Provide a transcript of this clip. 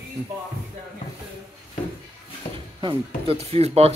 Fuse box down here too. Is that the fuse box?